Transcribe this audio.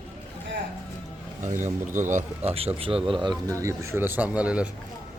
Aynen burada da ahşapçılar var Arif'in dediği gibi şöyle sandalyeler.